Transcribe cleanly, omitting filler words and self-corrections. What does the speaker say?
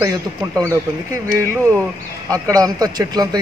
ఎత్తుక్కుంటూ ఉండే కొందికి వీళ్ళు అక్కడ అంతా చెట్లంతా.